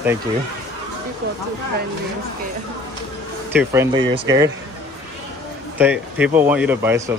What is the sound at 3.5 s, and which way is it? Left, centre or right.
Speech, centre.